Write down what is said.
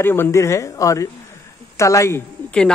ये मंदिर है और तलाई के।